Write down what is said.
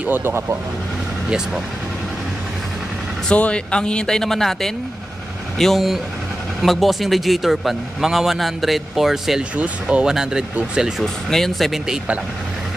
Odoka po. Yes po. So, ang hinintay naman natin, yung magbossing radiator pan, mga 104 Celsius o 102 Celsius. Ngayon, 78 pa lang.